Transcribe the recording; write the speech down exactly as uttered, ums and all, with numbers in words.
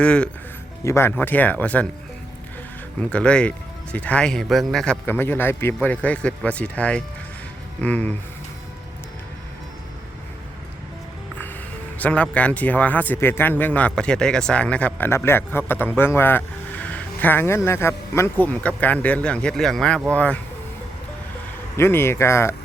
อยู่บ้านเฮาแท้ว่าซั่น ผมก็เลยสิถ่ายให้เบิ่งนะครับก็มาอยู่หลายปีบ่ได้เคยคิดว่าสิถ่าย อืม สำหรับการที่ว่าเฮาสิไปเฮ็ดงานเมืองนอกประเทศใดก็สร้างนะครับ อันดับแรกเขาก็ต้องเบิ่งว่า ค่าเงินนะครับ มันคุ้มกับการเดินเรื่องเฮ็ดเรื่องมาบ่ อยู่นี่ก็